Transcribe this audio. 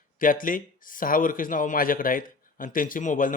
त्यातले सहा वर्कर्स नावं माझ्याकडे आहेत आणि त्यांचे मोबाईल.